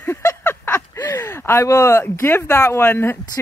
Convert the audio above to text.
I will give that one to